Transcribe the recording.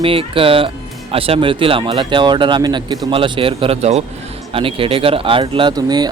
एक अशा मिळतील आम्हाला, त्या ऑर्डर आम्ही नक्की तुम्हाला शेअर करत जाऊ. आणि खेडेकर आर्टला तुम्ही.